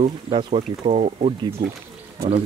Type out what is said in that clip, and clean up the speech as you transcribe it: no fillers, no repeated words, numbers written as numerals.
That's what we call Odigo.